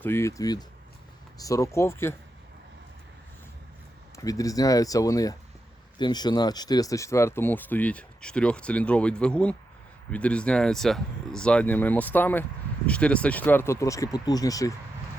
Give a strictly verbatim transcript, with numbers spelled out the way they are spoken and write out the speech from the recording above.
Стоїть від сороковки. Відрізняються вони тим, що на чотириста четвертому стоїть чотирьохциліндровий двигун. Відрізняються задніми мостами. чотириста четвертого трошки потужніший.